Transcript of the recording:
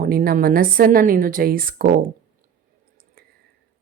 ನಿನ್ನ ಮನಸ್ಸನ್ನು ನೀನು ಜಯಿಸ್ಕೋ.